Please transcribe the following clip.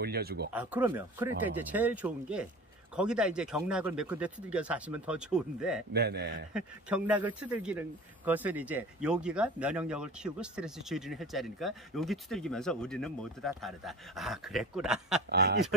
올려주고. 아, 그러면 그러니까 이제 제일 좋은 게 거기다 이제 경락을 몇 군데 두들겨서 하시면 더 좋은데 네네. 경락을 두들기는 것은 이제 여기가 면역력을 키우고 스트레스 줄이는 혈자리니까 여기 두들기면서 우리는 모두 다 다르다. 아, 그랬구나. 아,